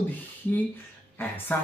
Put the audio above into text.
ही ऐसा।